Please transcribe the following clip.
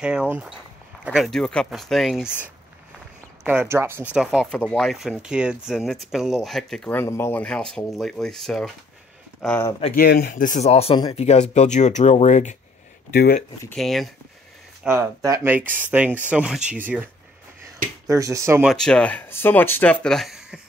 Town. I got to do a couple things. Got to drop some stuff off for the wife and kids, and it's been a little hectic around the Mullen household lately. So again, this is awesome. If you guys build you a drill rig, do it if you can. That makes things so much easier. There's just so much stuff that I